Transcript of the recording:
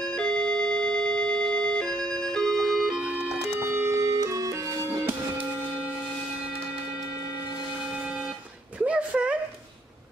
Come here, Finn.